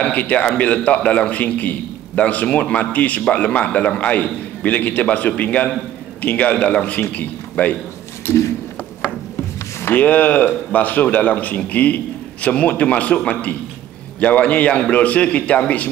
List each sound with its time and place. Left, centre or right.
0.0 s a man's voice: left
8.3 s a sound: left
9.9 s a man's voice: left